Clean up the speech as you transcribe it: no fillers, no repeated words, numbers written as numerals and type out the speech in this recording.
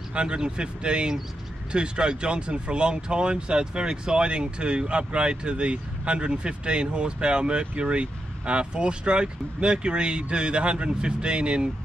115 two-stroke Johnson for a long time, so it's very exciting to upgrade to the 115 horsepower Mercury four-stroke. Mercury do the 115 in